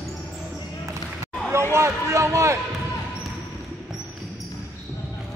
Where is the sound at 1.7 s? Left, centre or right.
Right.